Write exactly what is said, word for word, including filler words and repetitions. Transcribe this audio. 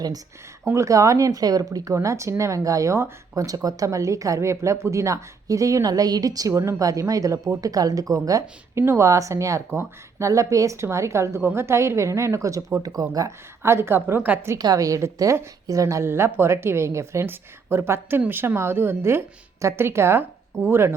Friends. உங்களுக்கு onion flavour பிடிக்கும்னா சின்ன வெங்காயம், கொஞ்சம் கொத்தமல்லி, கருவேப்பிலை, புதினா இதையும் நல்லா இடித்து ஒன்றும் பாதியமாக இதில் போட்டு கலந்துக்கோங்க. இன்னும் வாசனையாக இருக்கும். நல்லா பேஸ்ட்டு மாதிரி கலந்துக்கோங்க. தயிர் வேணும்னா இன்னும் கொஞ்சம் போட்டுக்கோங்க. அதுக்கப்புறம் கத்திரிக்காவை எடுத்து இதில் நல்லா புரட்டி வைங்க ஃப்ரெண்ட்ஸ். ஒரு பத்து நிமிஷமாவது வந்து கத்திரிக்காய் ஊறணும்.